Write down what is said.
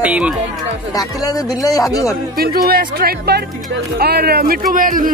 Team. Pintu भैया strike पर और मिट्टू भैया।